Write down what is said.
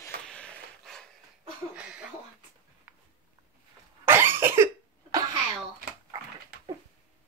Oh my god. What the hell?